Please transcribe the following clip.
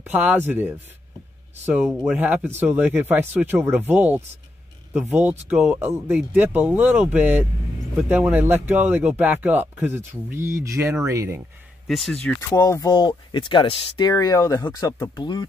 Positive. So what happens, so like if I switch over to volts, the volts go, they dip a little bit, but then when I let go, they go back up because it's regenerating. This is your 12 volt. It's got a stereo that hooks up the Bluetooth.